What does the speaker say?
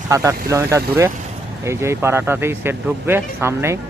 7-8 kilometre দূরে। এই যে এই পাড়াটাতেই সেট ঢুকবে সামনেই।